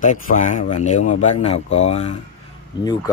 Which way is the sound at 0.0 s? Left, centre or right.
Left.